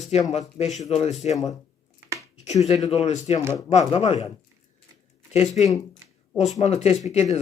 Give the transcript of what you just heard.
İsteyen var. 500 dolar isteyen var. 250 dolar isteyen var. Var da var yani. Tespihin Osmanlı tespih dediğiniz.